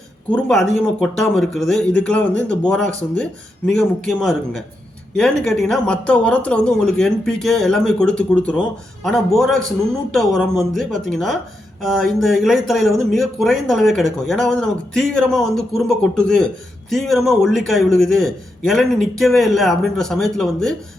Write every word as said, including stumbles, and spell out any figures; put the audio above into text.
குறும்பு அதிகமாக கொட்டாமல் இருக்கிறது, இதுக்கெல்லாம் வந்து இந்த போராக்ஸ் வந்து மிக முக்கியமாக இருக்குங்க. ஏன்னு கேட்டிங்கன்னா மற்ற உரத்தில் வந்து உங்களுக்கு என்பிகே எல்லாமே கொடுத்து கொடுத்துரும். ஆனால் போராக்ஸ் நுண்ணூட்ட உரம் வந்து பார்த்திங்கன்னா இந்த இலைத்தலையில் வந்து மிக குறைந்த அளவே கிடைக்கும். ஏன்னா வந்து நமக்கு தீவிரமாக வந்து குறும்பை கொட்டுது, தீவிரமாக ஒல்லிக்காய் விழுகுது, இளநி நிற்கவே இல்லை அப்படின்ற சமயத்தில் வந்து